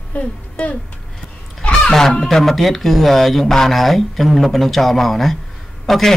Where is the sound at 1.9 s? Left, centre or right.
Centre.